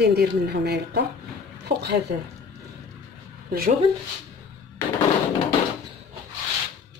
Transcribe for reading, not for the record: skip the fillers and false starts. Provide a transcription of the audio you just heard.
ندير منها معلقه فوق هذا الجبن.